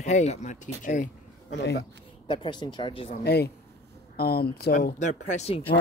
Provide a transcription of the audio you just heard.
Hey, up my teacher. Hey, they're pressing charges on me. Hey, so they're pressing charges.